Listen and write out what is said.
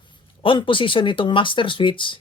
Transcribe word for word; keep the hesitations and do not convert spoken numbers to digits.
On position itong master switch.